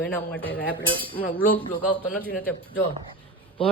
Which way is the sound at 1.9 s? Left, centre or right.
Centre.